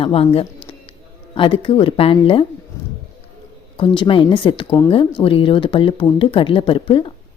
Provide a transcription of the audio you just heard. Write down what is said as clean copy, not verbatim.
வாங்க. அதுக்கு ஒரு பேனில் கொஞ்சமாக எண்ணெய் சேர்த்துக்கோங்க. ஒரு 20 பல்லு பூண்டு, கடலைப்பருப்பு.